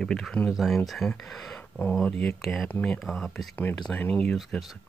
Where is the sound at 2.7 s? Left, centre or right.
Centre.